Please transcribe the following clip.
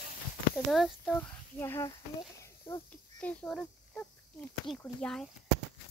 तो दोस्तों यहाँ है तो कितने सारे कितनी गुड़िया है।